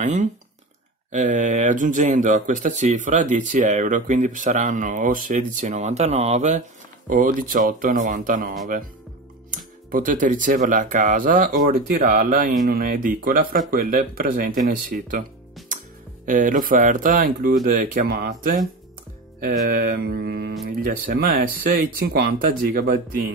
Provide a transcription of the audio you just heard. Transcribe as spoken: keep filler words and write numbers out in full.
Eh, aggiungendo a questa cifra dieci euro, quindi saranno o sedici e novantanove o diciotto e novantanove. Potete riceverla a casa o ritirarla in un'edicola fra quelle presenti nel sito. Eh, l'offerta include chiamate, ehm, gli S M S e i cinquanta gigabyte di